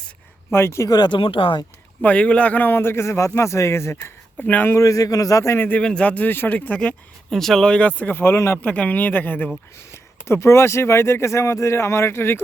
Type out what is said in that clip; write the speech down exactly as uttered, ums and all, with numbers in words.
ভাই কী করে এত মোটা হয়? ভাই এগুলো এখন আমাদের কাছে ভাত মাছ হয়ে গেছে। আপনি আঙ্গুরে যে কোনো জাত এনে দেবেন, জাত যদি সঠিক থাকে ইনশাল্লাহ ওই গাছ থেকে ফলন আপনাকে আমি নিয়ে দেখাই দেবো। তো প্রবাসী ভাইদের কাছে আমাদের আমার একটা।